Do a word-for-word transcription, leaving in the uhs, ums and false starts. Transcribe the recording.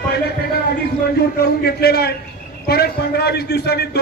पहिले टेंडर आधीच मंजूर करून घेतलेला आहे. परत पंधरा वीस दिवसांनी.